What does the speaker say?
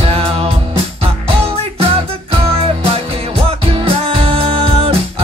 Now. I only drive the car if I can't walk around.